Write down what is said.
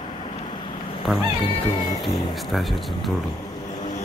Palang pintu di Stasiun Sentolo.